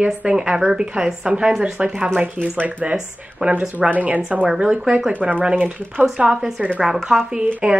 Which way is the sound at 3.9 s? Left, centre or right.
Right.